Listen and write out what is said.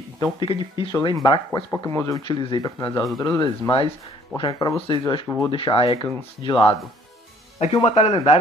Então fica difícil eu lembrar quais Pokémons eu utilizei para finalizar as outras vezes, mas mostrando aqui pra vocês, eu acho que eu vou deixar a Ekans de lado. Aqui uma batalha lendária.